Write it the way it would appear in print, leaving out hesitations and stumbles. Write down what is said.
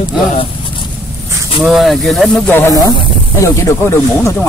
Mưa này kia nó ít nước vô hơn nữa, nó vô chỉ được có đường muỗng thôi chứ.